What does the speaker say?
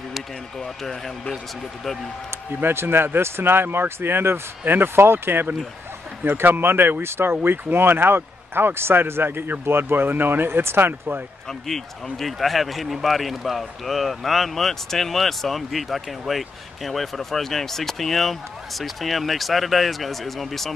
Weekend to go out there and handle business and get the W. You mentioned that this tonight marks the end of fall camp, and you know, come Monday we start week one. How excited does that get your blood boiling, knowing it's time to play? I'm geeked. I'm geeked. I haven't hit anybody in about 9 months, 10 months, so I'm geeked. I can't wait. Can't wait for the first game, 6 p.m. 6 p.m. next Saturday is gonna be something.